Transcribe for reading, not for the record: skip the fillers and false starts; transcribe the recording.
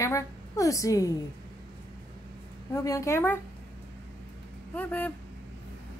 Camera? Lucy. You will be on camera? Hi, babe.